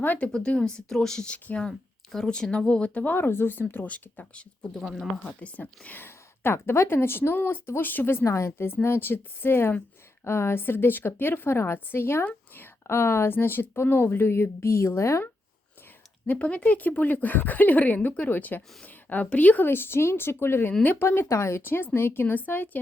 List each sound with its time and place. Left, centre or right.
0.3 s speech: centre
1.3 s speech: left
2.1 s speech: centre
3.0 s a woman's voice: left
3.8 s speech: left
5.9 s a woman's voice: left
8.2 s a woman's voice: left
8.5 s a woman's voice: left
13.3 s a woman's voice: left
16.2 s speech: left
19.6 s a woman's voice: left
21.2 s speech: left
21.6 s a woman's voice: left